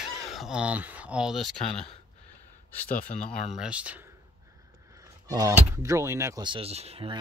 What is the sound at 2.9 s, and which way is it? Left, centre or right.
Speech, left.